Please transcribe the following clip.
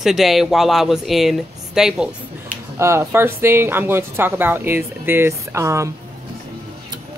Today while I was in Staples. First thing I'm going to talk about is this.